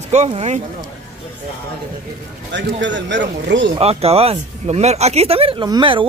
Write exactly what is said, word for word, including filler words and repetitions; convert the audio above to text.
Cojan ahí. Hay que buscar el mero morrudo. Ah, cabal. Los meros. Aquí está, miren, los meros.